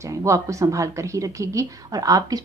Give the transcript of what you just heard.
जाएं, वो आपको संभाल कर ही रखेगी और आपकी।